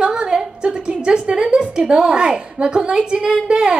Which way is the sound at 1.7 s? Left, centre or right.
Centre.